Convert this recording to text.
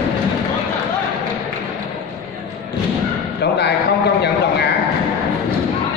Trọng tài không công nhận đòn ngã.